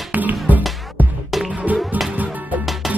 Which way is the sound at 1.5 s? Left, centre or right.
Right.